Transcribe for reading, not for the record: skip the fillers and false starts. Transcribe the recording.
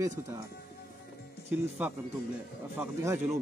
Ve thut a. Thil fak kan tum le, a fak ding hai chu lo.